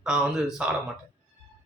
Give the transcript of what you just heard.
நான் வந்து சாட மாட்டேன்.